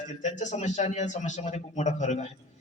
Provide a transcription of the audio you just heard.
त्यांच्या समस्या आणि या समस्यामध्ये खूप मोठा फरक आहे.